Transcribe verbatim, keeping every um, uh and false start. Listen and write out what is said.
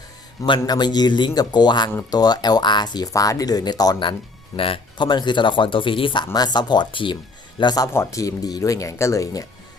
มันเอามายืนลิงก์กับโกฮังตัว LR สีฟ้าได้เลยในตอนนั้นนะ เพราะมันคือตัวละครตัวฟรีที่สามารถ support ทีม แล้ว support ทีมดีด้วยไงก็เลยเนี่ย